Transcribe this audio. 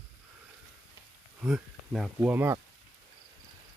เฮ้ยน่ากลัวมาก